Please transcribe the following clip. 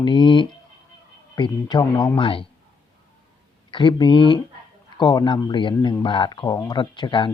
นี้ เป็นช่องน้องใหม่ คลิปนี้ ก็นำเหรียญ1 บาทของรัชกาล